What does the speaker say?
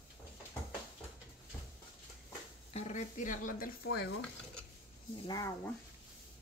A retirarlas del fuego, del agua.